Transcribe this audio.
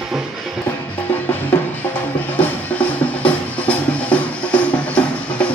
(no speech)